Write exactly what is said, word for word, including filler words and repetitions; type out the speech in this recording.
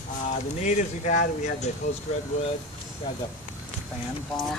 Uh, the natives we've had, we had the coast redwood, we had the fan palm.